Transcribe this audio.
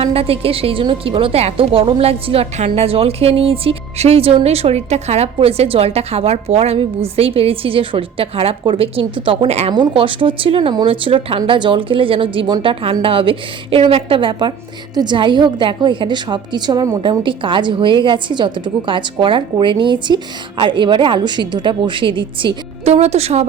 ঠান্ডা থেকে, সেই জন্য কি বলতো এত গরম লাগছিল আর ঠান্ডা জল খেয়ে নিয়েছি, সেই জন্যই শরীরটা খারাপ করেছে। জলটা খাবার পর আমি বুঝতেই পেরেছি যে শরীরটা খারাপ করবে, কিন্তু তখন এমন কষ্ট হচ্ছিল না, মনে হচ্ছিল ঠান্ডা জল খেলে যেন জীবনটা ঠান্ডা হবে, এরকম একটা ব্যাপার। তো যাই হোক, দেখো এখানে সব কিছু আমার মোটামুটি কাজ হয়ে গেছে, যতটুকু কাজ করার করে নিয়েছি। আর এবারে আলু সিদ্ধটা বসিয়ে দিচ্ছি। তোমরা তো সবাই